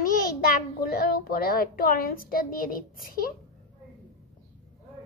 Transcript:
আমি এই দাগগুলোর উপরেও একটু অরেঞ্জটা দিয়ে দিচ্ছি।